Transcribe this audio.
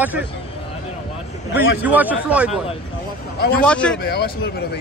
Watch it? I didn't watch it. But you watched the Floyd one? You watched it? I watched a little bit of it.